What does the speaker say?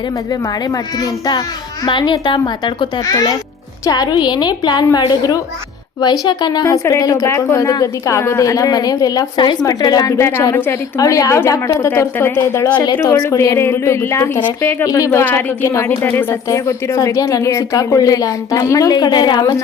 ಮದುವೆ ಮಾಡೇ ಮಾಡ್ತೀನಿ ಅಂತ ಮಾನ್ಯತಾ ಮಾತಾಡ್ಕೋತಾ ಇರ್ತಾಳೆ. ಚಾರು ಏನೇ ಪ್ಲಾನ್ ಮಾಡಿದ್ರು ವೈಶಾಖನ ಹಾಸ್ಪಿಟಲ್ ಕರ್ಕೊಂಡು ಹೋಗೋದಕ್ಕೆ ಆಗೋದೇ ಇಲ್ಲ. ಮನೆಯವರೆಲ್ಲ ಫೋರ್ಸ್ ಮಾಡ್ಬೇಡ ಬಿಡು ಚಾರು, ಅವಳು ಯಾವ ಡಾಕ್ಟರ್ ಹತ್ರ ತೋರಿಸ್ಕೋತಾ ಇದ್ದಾಳೋ ಅಲ್ಲೇ ತೋರಿಸ್ಕೊಳ್ಳಿ ಅಂದ್ಬಿಟ್ಟು ಬಿಟ್ಬಿಡ್ತಾರೆ. ಇಲ್ಲಿ ವೈಶಾಖಕ್ಕೆ ನಗು ಬಂದ್ಬಿಡುತ್ತೆ, ಸದ್ಯ ನಾನು ಸಿಕ್ಕಾಕೊಳ್ಳಿಲ್ಲ ಅಂತ. ಇನ್ನೊಂದ್ ಕಡೆ.